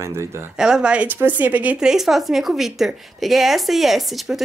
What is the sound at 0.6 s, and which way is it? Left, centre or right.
Speech, centre.